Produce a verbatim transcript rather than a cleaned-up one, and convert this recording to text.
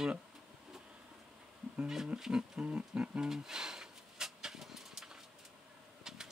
Là. Mmh, mmh, mmh, mmh.